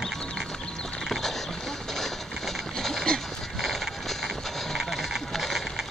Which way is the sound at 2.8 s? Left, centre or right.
Centre.